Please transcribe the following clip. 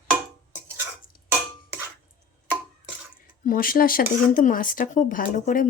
মশলার সাথে কিন্তু মাছটা খুব ভালো করে।